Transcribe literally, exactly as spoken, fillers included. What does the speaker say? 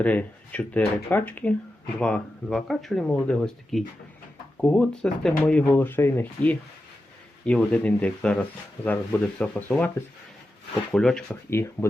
Три, чотири качки, два, два качулі молодих, ось такий когут, це з тих моїх голошейних, і, і один індик. Зараз, зараз буде все фасуватись по кульочках і буде.